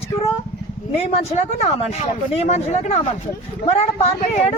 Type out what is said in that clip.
నీ మనుషులకు నా మనుషులకు, నీ మనుషులకు నా మనుషులకు. మరి ఆడ పార్టీ ఏడు.